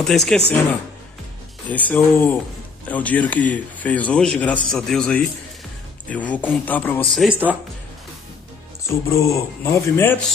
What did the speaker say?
Até esquecendo, ó. Esse é o dinheiro que fez hoje, graças a Deus aí. Eu vou contar pra vocês, tá? Sobrou 9 metros.